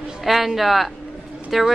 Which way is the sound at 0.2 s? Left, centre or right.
Centre.